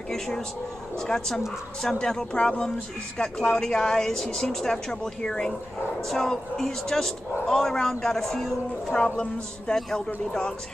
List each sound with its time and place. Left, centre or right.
0.9 s speech: centre
8.9 s speech: left